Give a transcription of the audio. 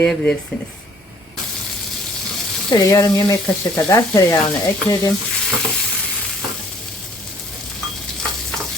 Ekleyebilirsiniz. Şöyle yarım yemek kaşığı kadar tereyağını ekledim.